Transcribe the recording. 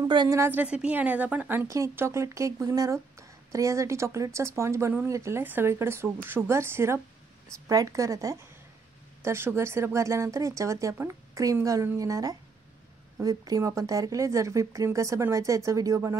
रंजनाज recipe आणि आज आपण आणखीन एक चॉकलेट केक बघणार आहोत. तर यासाठी चॉकलेटचा स्पॉन्ज बनवून घेतलेला आहे. सगळीकडे sugar syrup spread करत आहे. तर शुगर सिरप घातल्यानंतर याच्यावरती आपण क्रीम घालून घेणार आहे. व्हिप क्रीम आपण तयार केली. जर व्हिप क्रीम कसं बनवायचं याचा व्हिडिओ बनवा.